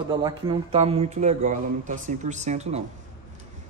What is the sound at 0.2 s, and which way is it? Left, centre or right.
Speech, centre.